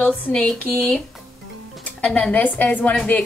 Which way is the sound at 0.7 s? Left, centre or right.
Centre.